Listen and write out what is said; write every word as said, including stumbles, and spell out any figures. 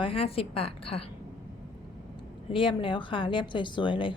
ร้อยห้าสิบบาทค่ะ เลี่ยมแล้วค่ะ เลี่ยมสวยๆเลย